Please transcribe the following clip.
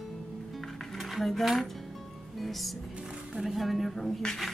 Like that. Let me see, but I have any room here.